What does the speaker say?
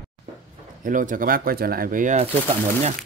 Hello, chào các bác quay trở lại với shop Phạm Huấn nhá.